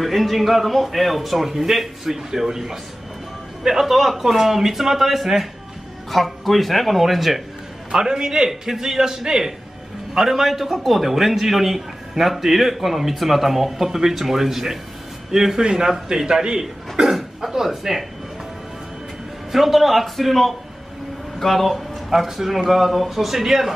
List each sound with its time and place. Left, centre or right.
0.0 s a man's voice: centre
3.8 s a man's voice: centre
7.9 s a man's voice: right
8.5 s a man's voice: centre; by 16.6 s right
17.0 s speech: centre
19.5 s a man's voice: centre
21.6 s a man's voice: centre